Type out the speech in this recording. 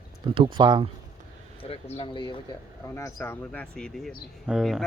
บรรทุกฟาง ตอนแรกผมลังเลว่าจะเอาหน้าสามหรือหน้าสี่ดีอันนี้ เออ